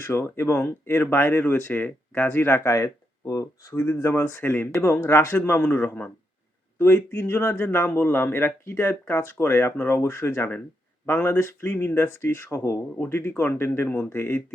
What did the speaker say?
এবং এর বাইরে রয়েছে গাজী রাকায়েত ও শহীদুজ্জামান সেলিম এবং রাশেদ মামুনুর রহমান। তো এই তিনজনের যে নাম বললাম, এরা কি টাইপ কাজ করে আপনারা অবশ্যই জানেন। বাংলাদেশ ফিল্ম ইন্ডাস্ট্রি সহ ওটিটি কন্টেন্টের মধ্যে এই